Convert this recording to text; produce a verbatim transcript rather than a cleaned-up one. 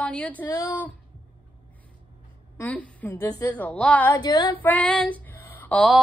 On YouTube. Mm, this is Elijah and Friends. Oh.